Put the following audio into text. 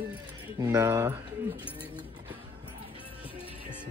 Nah.